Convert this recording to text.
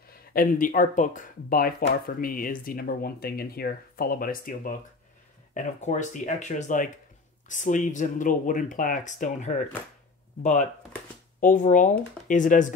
And the art book, by far for me, is the number one thing in here, followed by the steelbook. And of course, the extras like sleeves and little wooden plaques don't hurt. But overall, is it as good?